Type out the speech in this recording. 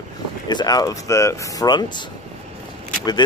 Is out of the front with this.